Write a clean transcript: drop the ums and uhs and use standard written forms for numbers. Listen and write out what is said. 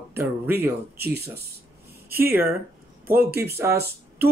The real Jesus. Here, Paul gives us two